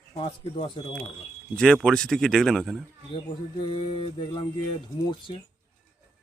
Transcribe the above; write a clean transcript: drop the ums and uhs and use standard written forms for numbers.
5 কি 10 এরকম হবে। যে পরিস্থিতি কি দেখলেন ওখানে? যে পরিস্থিতি দেখলাম গিয়ে ধুমো উঠছে।